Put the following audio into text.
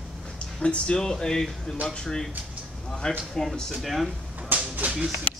It's still a luxury high-performance sedan with a decent